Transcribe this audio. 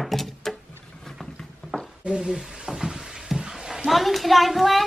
Mommy, can I blend?